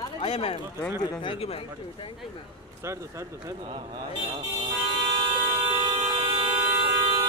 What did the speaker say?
आइए madam. Thank you, thank you ma'am. Side दो, side दो, side दो।